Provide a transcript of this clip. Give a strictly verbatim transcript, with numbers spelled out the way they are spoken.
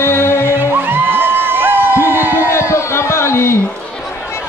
Pili tumetoka mbali.